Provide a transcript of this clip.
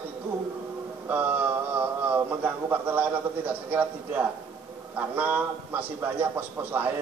Itu mengganggu partai lain atau tidak? Saya kira tidak, karena masih banyak pos-pos lain.